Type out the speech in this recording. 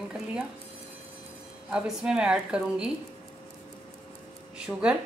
कर लिया। अब इसमें मैं ऐड करूँगी शुगर।